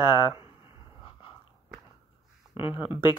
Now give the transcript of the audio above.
Big